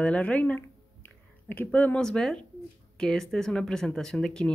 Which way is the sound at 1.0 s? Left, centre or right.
Left.